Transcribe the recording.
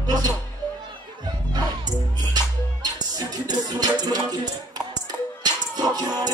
Go so. Set it there so make we rock it. Fuck yeah.